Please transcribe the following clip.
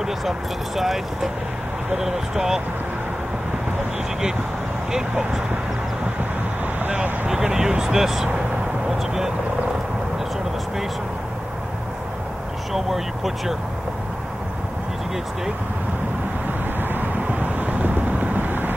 This up to the side. We're going to install our EasyGate gate post. Now you're going to use this once again as sort of a spacer to show where you put your EasyGate stake.